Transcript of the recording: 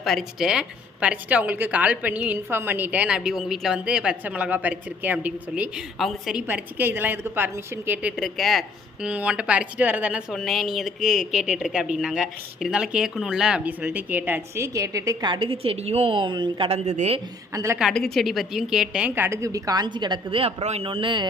பறிச்சுட்டேன். பறிச்சுட்டு அவங்களுக்கு கால் பண்ணியும் இன்ஃபார்ம் பண்ணிட்டேன், நான் இப்படி உங்கள் வீட்டில் வந்து பச்சை மிளகா பறிச்சிருக்கேன் அப்படின்னு சொல்லி. அவங்க சரி பறிச்சிக்க, இதெல்லாம் எதுக்கு பர்மிஷன் கேட்டுட்ருக்க, உன்கிட்ட பறிச்சுட்டு வரதானே சொன்னேன், நீ எதுக்கு கேட்டுட்ருக்க அப்படின்னாங்க. இருந்தாலும் கேட்கணும்ல அப்படின்னு சொல்லிட்டு கேட்டாச்சு. கேட்டுட்டு கடுகு செடியும் கடந்தது. அதில் கடுகு செடி பற்றியும் கேட்டேன். கடுகு இப்படி காஞ்சி கிடக்குது. அப்புறம் இன்னொன்று.